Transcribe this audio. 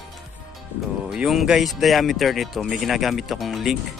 So, yung guys diameter nito, may ginagamit akong link.